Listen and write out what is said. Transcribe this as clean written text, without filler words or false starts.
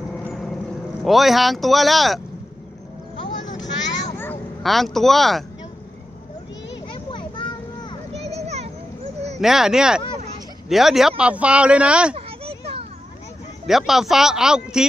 โอ้ยห่างตัวแล้ว ห่างตัว เนี่ย เดี๋ยวปรับฟาวเลยนะ เดี๋ยวปรับฟาวเอาที